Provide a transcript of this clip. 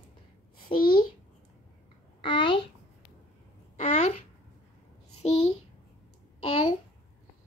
CIRCL.